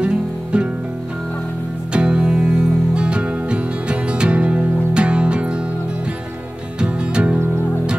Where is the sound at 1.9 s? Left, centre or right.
Centre.